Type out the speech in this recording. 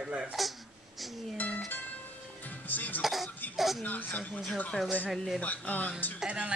Last time. Yeah. Seems a lot of people are not happy with help her with her little arm. I don't.